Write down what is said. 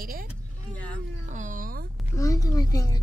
Yeah. Aww. Why do my finger?